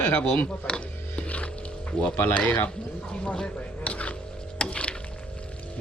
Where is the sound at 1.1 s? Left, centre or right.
Left.